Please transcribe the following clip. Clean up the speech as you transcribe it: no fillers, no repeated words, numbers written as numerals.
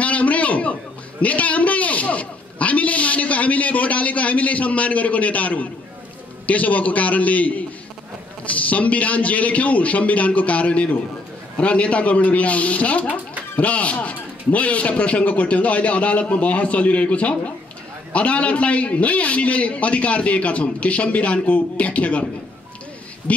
हाम्रै हो, नेता हाम्रै हो, हामीले मानेको, हामीले भोट हालेको, हामीले सम्मान गरेको नेताहरू हुन्। त्यसो भएको कारणले संविधान जे लेख्यौँ संविधानको कार्यान्वयन हो र नेता गभर्नर यहाँ हुनुहुन्छ। र म एउटा प्रसङ्ग कोट्याउँदा अहिले अदालतमा बहस चलिरहेको छ। अदालतलाई नै हामीले अधिकार दिएका छौँ कि संविधानको व्याख्या गर्ने।